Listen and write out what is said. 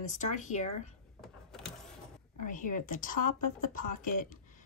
Going to start here, right here at the top of the pocket.